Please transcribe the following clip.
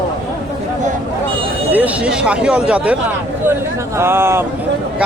দেশি শাহিওয়াল জাতের।